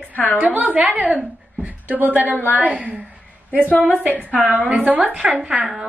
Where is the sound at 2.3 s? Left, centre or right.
Left.